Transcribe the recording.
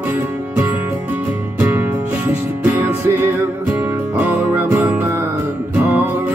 She's dancing all around my mind, all.